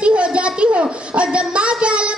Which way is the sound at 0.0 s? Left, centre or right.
Right.